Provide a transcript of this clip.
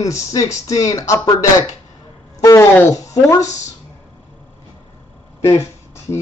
16 Upper Deck Full Force. 15.